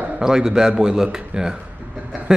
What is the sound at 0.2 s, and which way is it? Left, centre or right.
Speech, centre.